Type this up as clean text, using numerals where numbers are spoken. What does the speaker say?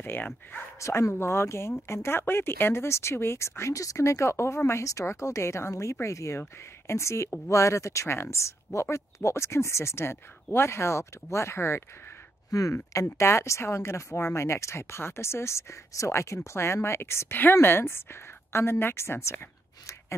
a.m. So I'm logging, and that way at the end of this 2 weeks, I'm just going to go over my historical data on LibreView and see what are the trends, what was consistent, what helped, what hurt. And that is how I'm going to form my next hypothesis so I can plan my experiments on the next sensor. And